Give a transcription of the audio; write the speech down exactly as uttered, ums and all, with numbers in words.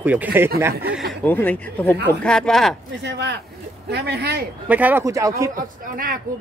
คุยกับแกเองนะผมผมผมคาดว่า ไม่ใช่ว่าถ้าไม่ให้ ไม่คาดว่าคุณจะเอาคลิป เอาเอาหน้ากู